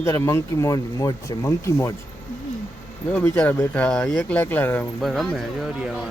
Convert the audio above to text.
અંદર મંકી મોજ મોજ છે, મંકી મોજ. જો બિચારા બેઠા એકલા એકલા રમે જોરિયામાં.